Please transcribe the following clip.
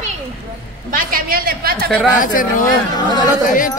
Va que a mí el de pata. Cerraste, no. Está bien.